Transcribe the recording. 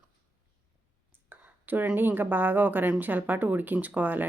చూడండి, ఇంకా బాగా ఒక 2 నిమిషాల పాటు ఉడికించుకోవాలి.